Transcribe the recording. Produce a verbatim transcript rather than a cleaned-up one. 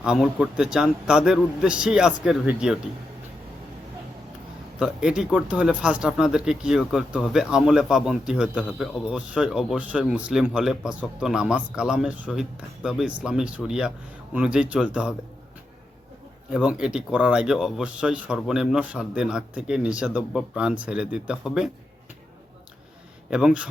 আমল করতে চান, তাদের উদ্দেশ্যেই আজকের ভিডিওটি। তো এটি করতে হলে ফার্স্ট আপনাদেরকে কী করতে হবে? আমলে পাবন্দি হতে হবে। অবশ্যই অবশ্যই মুসলিম হলে পাঁচ ওয়াক্ত নামাজ কালামের সহিত থাকতে হবে, ইসলামিক শরিয়া অনুযায়ী চলতে হবে। এবং এটি করার আগে অবশ্যই সর্বনিম্ন সাত দিন আগ থেকে নিষেধব্য প্রাণ ছেড়ে দিতে হবে এবং।